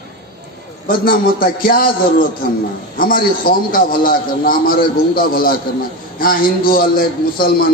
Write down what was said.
बदनाम होता है। क्या ज़रूरत है ना, हमारी कौम का भला करना, हमारे गाँव का भला करना। यहाँ हिंदू अलग, मुसलमान।